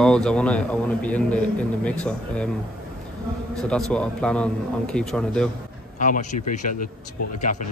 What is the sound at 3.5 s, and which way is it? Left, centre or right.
A man's voice, centre.